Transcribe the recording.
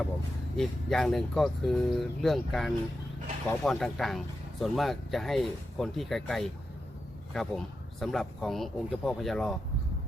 ผมอีกอย่างหนึ่งก็คือเรื่องการขอพรต่างๆ ส่วนมากจะให้คนที่ไกลๆ ครับผมสำหรับขององค์เจ้าพ่อพญาลอ